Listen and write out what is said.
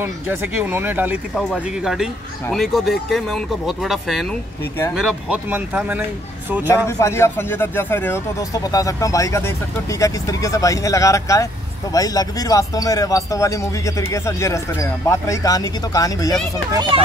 जैसे कि उन्होंने डाली थी पाव भाजी की गाड़ी, हाँ। उन्हीं को देख के मैं उनका बहुत बड़ा फैन हूँ। ठीक है। मेरा बहुत मन था, मैंने सोचा। लग भी पाजी आप संजय दत्त जैसा ही रहे हो, तो दोस्तों बता सकता हूँ भाई का देख सकते हो टीका किस तरीके से भाई ने लगा रखा है। तो भाई लग भी वास्तव में वास्तव वाली मूवी के तरीके से संजय दत्त रहे हैं। बात रही कहानी की, तो कहानी भैया से सुनते हैं। पता।